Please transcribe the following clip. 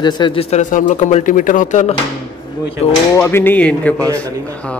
जैसे जिस तरह से हम लोग का मल्टीमीटर होता है ना, तो वो अभी नहीं है इनके पास। हाँ।